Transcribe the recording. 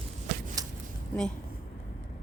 นี่